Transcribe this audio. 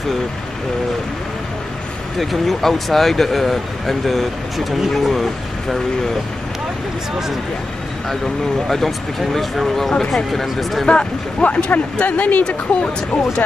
Taking you outside and treating you very. I don't know. I don't speak English very well, but you can understand. But what I'm trying to, don't they need a court order?